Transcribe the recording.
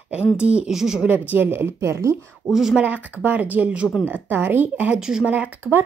عندي جوج علب ديال ال perlé وجوج ملاعق كبار ديال الجبن الطاري. هاد جوج ملاعق كبار.